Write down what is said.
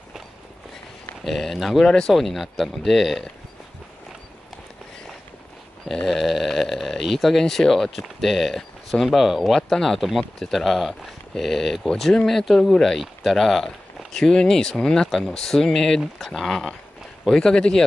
殴られそうになったので、いい加減にしようって言って、その場は終わったなと思ってたら、50メートルぐらい行ったら、急にその中の数名かな、追いかけてきや。